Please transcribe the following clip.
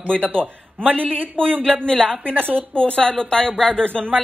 Boy Tattoo. Maliliit po yung glove nila. Ang pinasuot po sa Lutayo Brothers noon,